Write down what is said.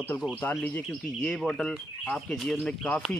बोतल को उतार लीजिए, क्योंकि ये बोतल आपके जीवन में काफ़ी।